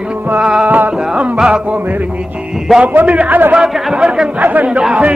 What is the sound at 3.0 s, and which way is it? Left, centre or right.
Speech, right.